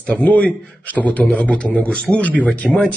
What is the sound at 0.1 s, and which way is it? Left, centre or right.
A man's voice, left.